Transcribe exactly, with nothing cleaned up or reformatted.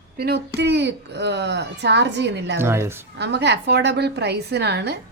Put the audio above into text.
പിന്നെ ഒത്തിരി ചാർജ് ചെയ്യുന്നില്ല അവര്. നമുക്ക് അഫോർഡബിൾ പ്രൈസിനാണ്.